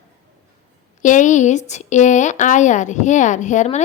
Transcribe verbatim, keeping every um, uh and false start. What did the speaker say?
H A I R, hair, hair মানে।